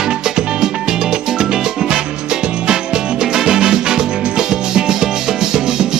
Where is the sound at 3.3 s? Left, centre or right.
Right.